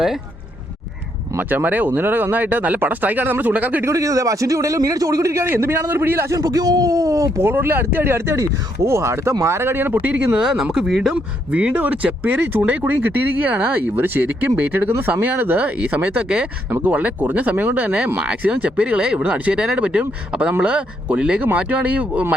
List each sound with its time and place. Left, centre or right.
1.4 s speech: right
3.8 s speech: right
6.3 s speech: right
7.4 s speech: right
10.3 s speech: centre
11.1 s speech: right